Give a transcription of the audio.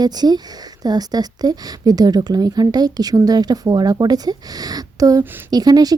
গেছি। তো আস্তে আস্তে ভিতরে ঢুকলাম। এখানটায় কি সুন্দর একটা ফোয়ারা করেছে। তো এখানে এসে।